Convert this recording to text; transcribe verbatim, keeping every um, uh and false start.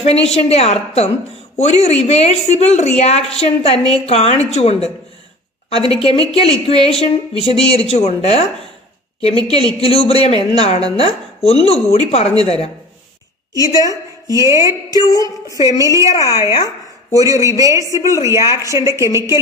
ഡെഫിനിഷന്റെ അർത്ഥം ഒരു reversible reaction തന്നെ കാണിച്ചുകൊണ്ട്, അതിന്റെ കെമിക്കൽ ഇക്വേഷൻ വിശദീകരിച്ചുകൊണ്ട് കെമിക്കൽ ഇക്വിലിബ്രിയം എന്താണെന്ന് ഒന്നുകൂടി പറഞ്ഞു തരാം. ഇത് ഏറ്റവും ഫെമിലിയർ ആയ ഒരു റിവേഴ്സിബിൾ റിയാക്ഷന്റെ കെമിക്കൽ.